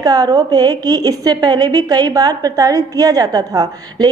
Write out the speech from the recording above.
का आरोप है कि इससे पहले भी कई बार प्रताड़ित किया जाता था।